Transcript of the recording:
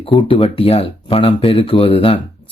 கூட்டு வட்டியால் பணம் பெருக்குவதுதான்.